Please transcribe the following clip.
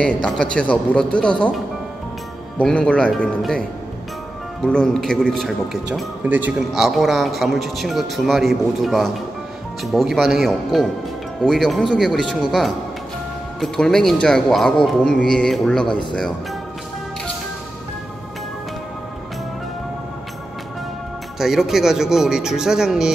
낚아채서 물어 뜯어서 먹는 걸로 알고 있는데, 물론 개구리도 잘 먹겠죠. 근데 지금 악어랑 가물치 친구 두 마리 모두가 지금 먹이 반응이 없고, 오히려 황소개구리 친구가 그 돌멩이인 줄 알고 악어 몸 위에 올라가 있어요. 자, 이렇게 해가지고 우리 줄사장님.